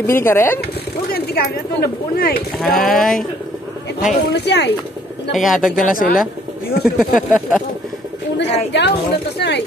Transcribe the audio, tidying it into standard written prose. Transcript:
Bibili ka rin? Huwag ang tigaga ito, nabuo na eh. Ay. Ito, una siya eh. Ay, hatag na lang sila. Una siya, gaw, una to siya.